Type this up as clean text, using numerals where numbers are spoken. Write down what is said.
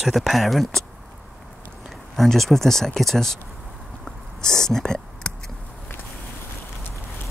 To the parent, and just with the secateurs, snip it.